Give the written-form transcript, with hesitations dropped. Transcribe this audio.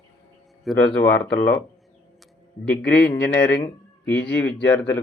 ఈరోజు వార్తల్లో degree, engineering, PG విద్యార్థులకు.